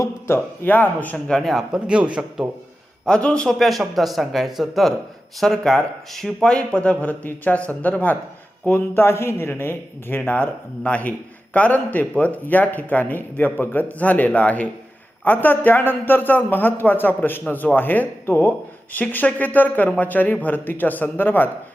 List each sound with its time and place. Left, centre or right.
0.6 s a man's voice: left
1.1 s speech: centre
1.5 s speech: centre
1.9 s speech: centre
3.1 s speech: centre
3.6 s a man's voice: centre; by 21.5 s left